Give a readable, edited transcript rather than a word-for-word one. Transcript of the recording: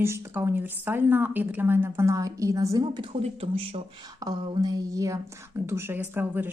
Більш така універсальна, як для мене, вона і на зиму підходить, тому що у неї є дуже яскраво виражений.